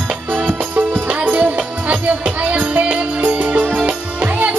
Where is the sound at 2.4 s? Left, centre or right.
Right.